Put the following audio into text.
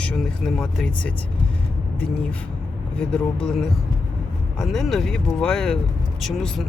Що в них нема 30 днів відроблених. А не нові буває чомусь.